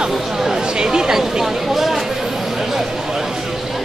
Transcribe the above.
Şey değil, hani teknik olarak.